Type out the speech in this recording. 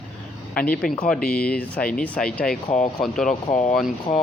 อันนี้เป็นข้อดีใส่นิสัยใจคอของตัวละครข้อ